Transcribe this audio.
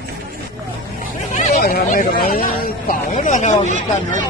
这还没怎么，早上那站那。